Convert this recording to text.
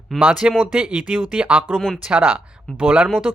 মাঝে মধ্যে ইতিউতি আক্রমণ ছাড়া বলার মতো।